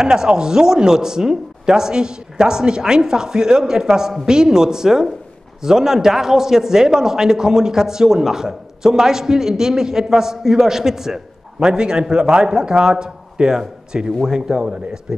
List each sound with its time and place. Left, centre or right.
0.0 s a man's voice: centre
14.6 s a man's voice: right